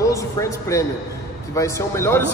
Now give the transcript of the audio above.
Friends Premium, que vai ser o melhor.